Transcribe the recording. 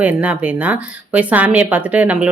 என்ன அப்படின்னா, போய் சாமியை பார்த்துட்டு நம்மளோட.